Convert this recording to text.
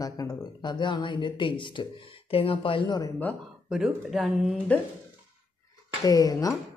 ഉണ്ടാക്കേണ്ടത്. അതാണ് അതിന്റെ ടേസ്റ്റ്. തേങ്ങാപ്പാൽ എന്ന് പറയുമ്പോൾ ഒരു 2 തേങ്ങ.